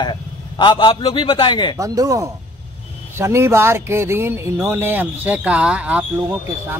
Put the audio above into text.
है। आप लोग भी बताएंगे। बंधुओं, शनिवार के दिन इन्होंने हमसे कहा, आप लोगों के सामने।